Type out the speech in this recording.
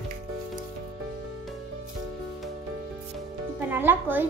இப்போ நல்லா கொதி.